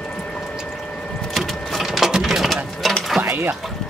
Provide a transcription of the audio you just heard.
哎呀，白呀！